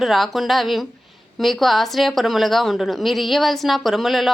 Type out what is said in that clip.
రాకుండా అవి మీకు ఆశ్రయపురములుగా ఉండును. మీరు ఇయ్యవలసిన పురములలో.